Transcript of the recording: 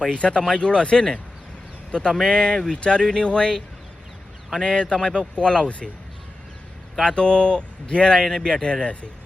પૈસા તમારી જોડે હશે ને તો તમે વિચાર્યું નહીં હોય અને તમારી પાસે કોલ આવશે, કાં તો ઘેર આવીને બેઠે રહેશે.